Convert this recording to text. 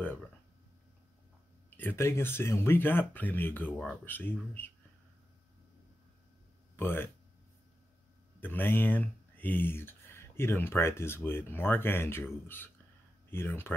If they can sit, and we got plenty of good wide receivers, but the man, he done practice with Mark Andrews. He done practice.